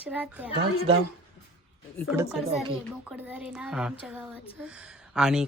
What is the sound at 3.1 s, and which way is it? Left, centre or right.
Speech, centre.